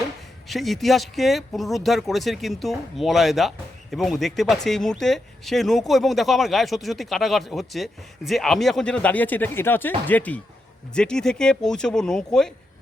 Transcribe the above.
সেই ইতিহাসকে পুনরুদ্ধার করেছেন কিন্তু মলয়দা। এবং দেখতে পাচ্ছি এই মুহূর্তে সেই নৌকো। এবং দেখো আমার গায়ে সত্যি সত্যি কাটা হচ্ছে যে আমি এখন যেটা দাঁড়িয়ে আছি এটা হচ্ছে জেটি। জেটি থেকে পৌঁছবো নৌকোয়।